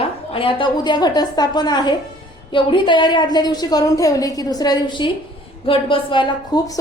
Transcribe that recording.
आणि आता उद्या घटस्थापन आहे. एवढी तयारी आदल्या दिवशी करून ठेवली की दुसऱ्या दिवशी घट बसवायला खूप.